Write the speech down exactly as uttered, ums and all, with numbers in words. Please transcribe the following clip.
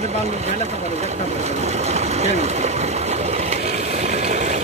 बालू।